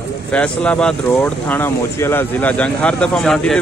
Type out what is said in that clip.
Faisalabad road, थाना मोचीवाला, जिला झंग। हर दफ़ा मंडी।